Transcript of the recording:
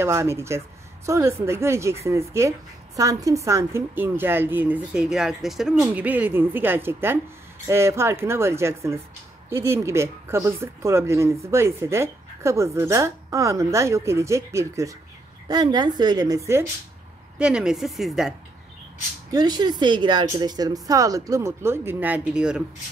Devam edeceğiz. Sonrasında göreceksiniz ki santim santim inceldiğinizi sevgili arkadaşlarım, mum gibi eridiğinizi gerçekten farkına varacaksınız. Dediğim gibi kabızlık probleminiz var ise de kabızlığı da anında yok edecek bir kür. Benden söylemesi, denemesi sizden. Görüşürüz sevgili arkadaşlarım. Sağlıklı, mutlu günler diliyorum.